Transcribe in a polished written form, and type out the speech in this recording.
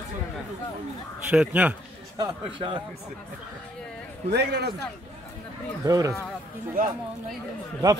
Šetnja. Šalim se. Kuda igra Radnički? Beograd. Graf.